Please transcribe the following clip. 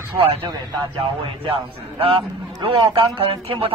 出来就给大家喂这样子。那如果刚可能听不。